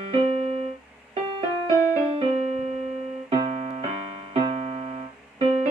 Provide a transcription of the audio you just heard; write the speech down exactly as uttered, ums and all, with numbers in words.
(no speech)